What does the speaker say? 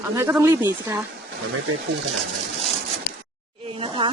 เอางั้นก็ต้องรีบหนีสิคะ มันไม่ไปพุ่งขนาดนั้น เองนะคะ